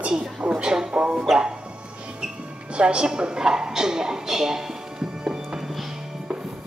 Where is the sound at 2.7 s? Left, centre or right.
Right.